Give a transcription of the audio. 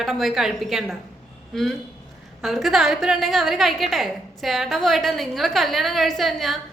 ചേട്ടൻ പോയി കഴിപ്പിക്കണ്ട. അവർക്ക് താല്പര്യം ഉണ്ടെങ്കിൽ അവർ കഴിക്കട്ടെ. ചേട്ടൻ പോയിട്ട് നിങ്ങൾ കല്യാണം കഴിച്ചു കഴിഞ്ഞാൽ.